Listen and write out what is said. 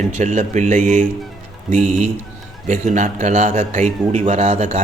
என் செல்ல பிள்ளையே, நீ வெகு நாட்களாக கைகூடி வராத.